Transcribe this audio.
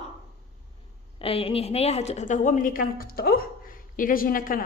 يعني هنايا هذا هو ملي كنقطعوه، الا جينا.